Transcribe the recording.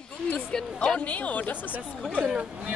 Oh, Neo, das ist cool. Genau.